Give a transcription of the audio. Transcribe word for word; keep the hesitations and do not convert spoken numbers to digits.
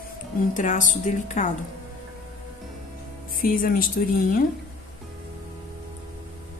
Um traço delicado. Fiz a misturinha.